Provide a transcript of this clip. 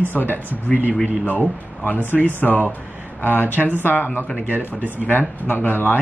So that's really, really low, honestly. So chances are I'm not gonna get it for this event, not gonna lie.